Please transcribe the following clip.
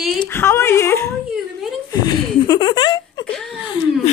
How are you? How are you? We're waiting for you. Come.